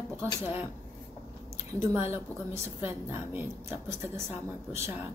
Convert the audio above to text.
Po kasi, dumalaw po kami sa friend namin. Tapos taga-Samar po siya.